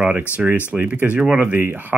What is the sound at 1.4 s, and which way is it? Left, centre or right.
Speech, right.